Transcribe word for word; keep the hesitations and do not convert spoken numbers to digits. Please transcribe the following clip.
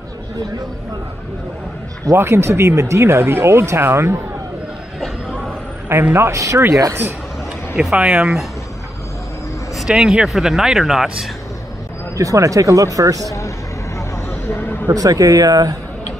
Walk into the Medina, the old town. I am not sure yet if I am staying here for the night or not. Just want to take a look first. Looks like a uh,